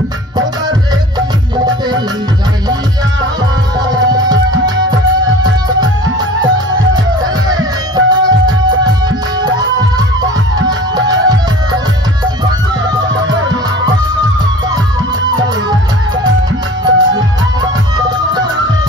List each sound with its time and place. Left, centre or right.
3.9 s music: centre
16.8 s music: centre